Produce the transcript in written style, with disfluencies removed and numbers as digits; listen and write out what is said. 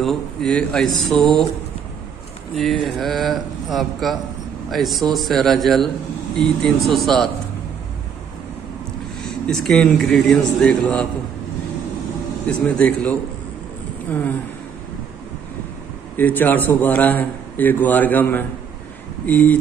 तो ये आइसो, ये है आपका आइसो सेराजेल E307। इसके इंग्रेडिएंट्स देख लो आप, इसमें देख लो, ये 412 है, ये ग्वारगम है, E।